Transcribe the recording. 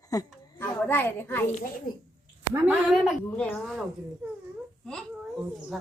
เอาบ่ได้เลยให้ มาแม่ แม่มา แม่ลองกินดิ